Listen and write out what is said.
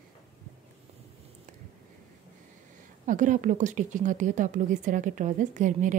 अगर आप लोग को स्टिचिंग आती हो तो आप लोग इस तरह के ट्राउज़र्स घर में।